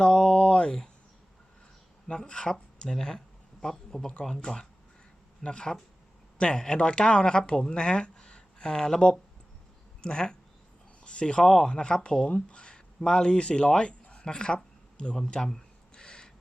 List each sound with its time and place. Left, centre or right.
0.0 s a sound: left
2.0 s a woman's voice: left
2.9 s speech: centre
5.4 s a woman's voice: left
10.0 s speech: left
11.4 s speech: centre
11.7 s a woman's voice: left
13.0 s speech: left
14.0 s a sound: left
15.3 s speech: left
16.0 s a sound: left